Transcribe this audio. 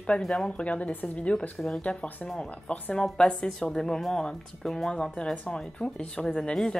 Pas évidemment de regarder les 16 vidéos parce que le recap, forcément, on va forcément passer sur des moments un petit peu moins intéressants et tout, et sur des analyses.